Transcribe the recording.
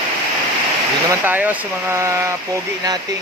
Dito naman tayo sa mga pogi nating.